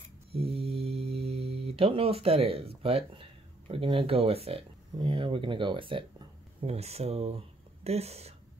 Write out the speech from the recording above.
Don't know if that is, but we're gonna go with it. Yeah, we're gonna go with it. I'm gonna sew this.